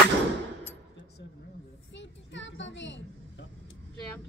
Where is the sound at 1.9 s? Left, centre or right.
Left.